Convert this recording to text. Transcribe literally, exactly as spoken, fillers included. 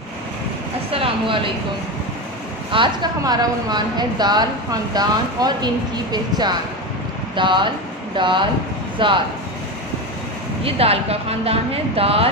अस्सलामुअलैकुम। आज का हमारा उन्वान है दाल ख़ानदान और इनकी पहचान। दाल, डाल, ज़ाल। ये दाल का ख़ानदान है। दाल।